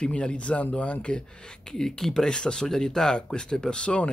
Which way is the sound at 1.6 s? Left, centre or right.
Centre.